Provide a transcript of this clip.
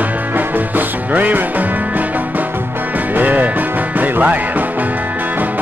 Screaming. Yeah, they like it.